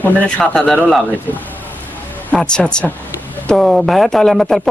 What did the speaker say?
কোনদিন 7,000ও লাভ হয়েছে। আচ্ছা আচ্ছা, তো ভাইয়া তাহলে আমরা তারপর।